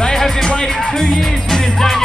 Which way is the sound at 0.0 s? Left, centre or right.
Centre.